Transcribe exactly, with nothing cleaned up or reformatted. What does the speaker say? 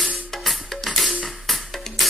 (no speech)